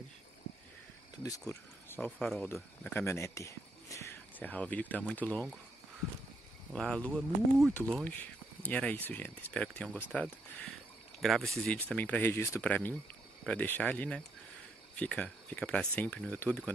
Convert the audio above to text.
Tudo escuro, só o farol da caminhonete. Encerrar o vídeo que tá muito longo. Lá a lua muito longe. E era isso, gente. Espero que tenham gostado. Gravo esses vídeos também para registro para mim, para deixar ali, né? Fica para sempre no YouTube. Quando